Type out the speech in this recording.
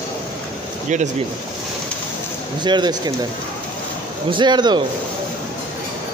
ये डस्टबिन घुसेड़ दो इसके अंदर, घुसेड़ दो।